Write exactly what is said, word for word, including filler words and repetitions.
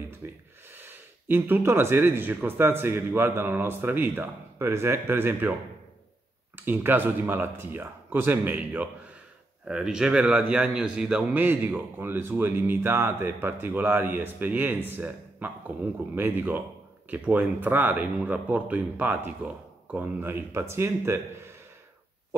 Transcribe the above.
In tutta una serie di circostanze che riguardano la nostra vita, per, es- per esempio in caso di malattia, cos'è meglio? Eh, ricevere la diagnosi da un medico con le sue limitate e particolari esperienze, ma comunque un medico che può entrare in un rapporto empatico con il paziente,